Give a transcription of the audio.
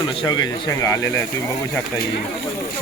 शेवग्याच्या शेंगा आलेल्या आहे, तुम्ही बघू शकता ही.